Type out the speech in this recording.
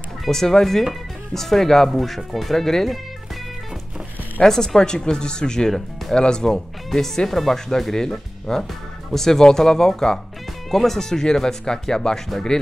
Você vai vir esfregar a bucha contra a grelha. Essas partículas de sujeira, elas vão descer para baixo da grelha, né? Você volta a lavar o carro. Como essa sujeira vai ficar aqui abaixo da grelha,